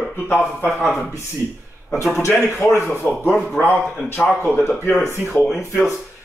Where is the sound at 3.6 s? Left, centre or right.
Left.